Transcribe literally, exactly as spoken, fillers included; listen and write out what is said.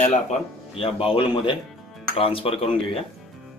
याला आपण या बाउलमध्ये ट्रान्सफर करून घेऊया.